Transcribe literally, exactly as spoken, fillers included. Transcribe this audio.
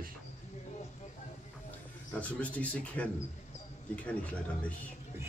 Dazu müsste ich sie kennen. Die kenne ich leider nicht. Ich